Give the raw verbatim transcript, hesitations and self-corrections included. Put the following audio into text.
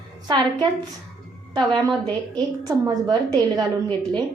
सारख्याच तव्यामध्ये एक चम्मचभर तेल घालून घेतले.